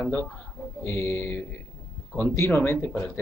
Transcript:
Continuamente para el tema.